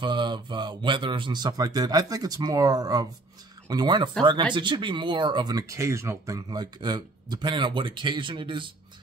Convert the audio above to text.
Of weathers and stuff like that. I think it's more of when you're wearing a fragrance, it should be more of an occasional thing. Like depending on what occasion it is.